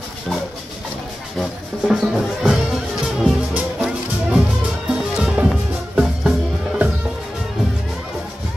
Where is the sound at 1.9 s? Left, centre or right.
Centre.